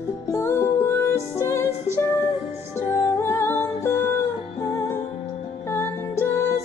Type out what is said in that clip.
The worst is just around the bend, and as